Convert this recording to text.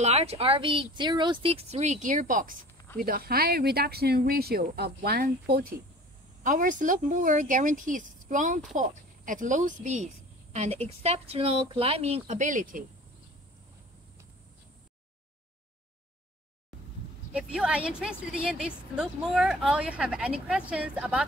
Large RV063 gearbox with a high reduction ratio of 140. Our slope mower guarantees strong torque at low speeds and exceptional climbing ability. If you are interested in this slope mower or you have any questions about